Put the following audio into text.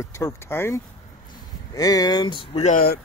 Turf Time. And we got